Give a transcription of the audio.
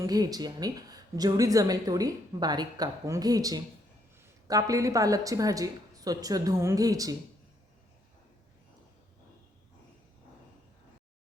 घ्यायची आणि जेवढी जमेल तेवढी बारीक कापून घ्यायची. कापलेली पालकची भाजी स्वच्छ धुवून घ्यायची.